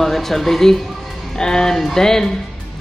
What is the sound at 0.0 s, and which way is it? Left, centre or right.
A man's voice, centre.